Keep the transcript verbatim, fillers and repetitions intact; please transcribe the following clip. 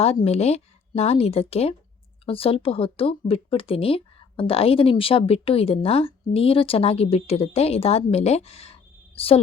ಆದಮೇಲೆ ನಾನು ಇದಕ್ಕೆ ಒಂದು ಸ್ವಲ್ಪ ಹೊತ್ತು ಬಿಟ್ಬಿಡ್ತೀನಿ. ಒಂದು ಐದು ನಿಮಿಷ ಬಿಟ್ಟು ಇದನ್ನು ನೀರು ಚೆನ್ನಾಗಿ ಬಿಟ್ಟಿರುತ್ತೆ. ಇದಾದಮೇಲೆ ಸ್ವಲ್ಪ.